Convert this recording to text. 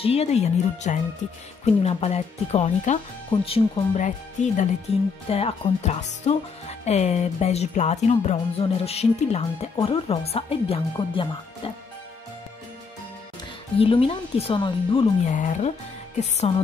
Degli anni ruggenti, quindi una palette iconica con 5 ombretti dalle tinte a contrasto, beige platino, bronzo, nero scintillante, oro rosa e bianco diamante. Gli illuminanti sono il Duo Lumière, che sono